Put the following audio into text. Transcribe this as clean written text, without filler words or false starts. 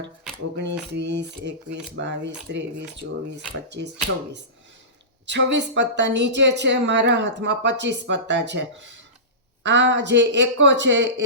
19, 20, 21, 22, 23, 24, 25, 26. 26 પત્તા નીચે છે, મારા હાથમાં 25 પત્તા છે. આ જે એકો છે.